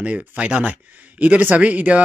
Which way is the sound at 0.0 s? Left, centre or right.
Centre.